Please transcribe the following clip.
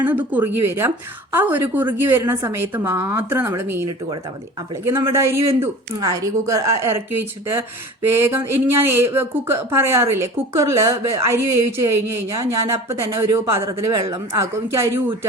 ഇത് കുറുകി വരിക. ആ ഒരു കുറുകി വരുന്ന സമയത്ത് മാത്രം നമ്മൾ മീനിട്ട് കൊടുത്താൽ മതി. അപ്പോഴേക്കും നമ്മുടെ അരി വെന്തു. അരി കുക്കർ ഇറക്കി വെച്ചിട്ട് വേഗം ഇനി ഞാൻ കുക്കർ പറയാറില്ലേ, കുക്കറിൽ അരി വേവിച്ച് കഴിഞ്ഞ് കഴിഞ്ഞാൽ ഞാൻ അപ്പം തന്നെ ഒരു പാത്രത്തിൽ വെള്ളം ആക്കും. എനിക്ക് അരി ഊറ്റാൻ.